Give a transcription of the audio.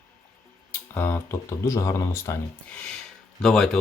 Тобто в дуже гарному стані. Давайте.